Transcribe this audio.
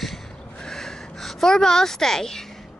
Four balls, stay.